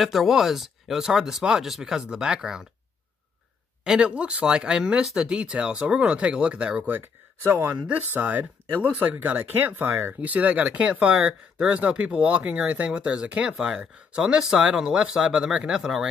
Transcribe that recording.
If there was, it was hard to spot just because of the background. And it looks like I missed a detail, so we're going to take a look at that real quick. So on this side, it looks like we got a campfire. You see that? Got a campfire. There is no people walking or anything, but there's a campfire. So on this side, on the left side by the American Ethanol